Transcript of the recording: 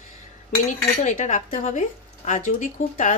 Minute মতন এটা রাখতে হবে। আর যদি খুব তাড়াতাড়ি